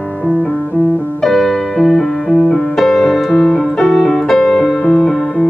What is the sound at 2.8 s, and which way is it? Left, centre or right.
Music, centre.